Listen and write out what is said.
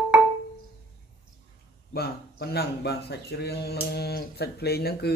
បាទប៉ុណ្ណឹងបាទសាច់ច្រៀងនិងសាច់ភ្លេងហ្នឹងគឺ។